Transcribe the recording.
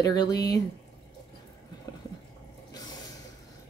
Literally.